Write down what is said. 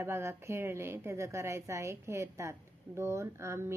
बघा, खेळणे, त्याचं करायचं आहे खेळतात. दोन, आम्ही.